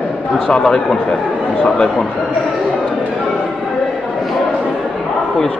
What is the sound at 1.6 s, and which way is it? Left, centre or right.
Speech, left.